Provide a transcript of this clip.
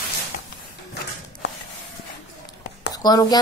Sukonu.